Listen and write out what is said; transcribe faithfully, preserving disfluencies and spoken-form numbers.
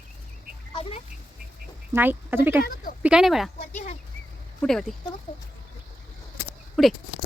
नाही अजून पिकाय पिकाय नाही बाळा. कुठे वरती? कुठे?